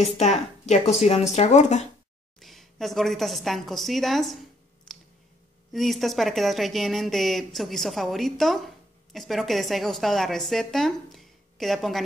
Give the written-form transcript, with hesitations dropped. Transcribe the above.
Está ya cocida nuestra gorda. Las gorditas están cocidas, listas para que las rellenen de su guiso favorito. Espero que les haya gustado la receta, que la pongan.